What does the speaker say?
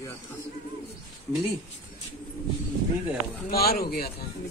मिली? मिल गया होगा। पार हो गया था।